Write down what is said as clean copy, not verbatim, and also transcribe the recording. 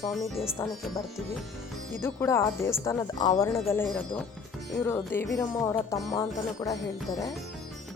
ಸ್ವಾಮಿ ದೇವಸ್ಥಾನಕ್ಕೆ ಬರ್ತೀವಿ. ಇದು ಕೂಡ ಆ ದೇವಸ್ಥಾನದ ಆವರಣದಲ್ಲೇ ಇರೋದು. ಇವರು ದೇವಿರಮ್ಮ ಅವರ ತಮ್ಮ ಅಂತಲೂ ಕೂಡ ಹೇಳ್ತಾರೆ.